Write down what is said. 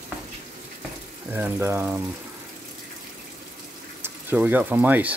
And so we got for mice.